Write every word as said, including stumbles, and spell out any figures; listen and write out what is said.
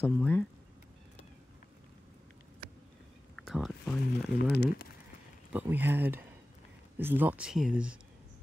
Somewhere. Can't find them at the moment. But we had, there's lots here. There's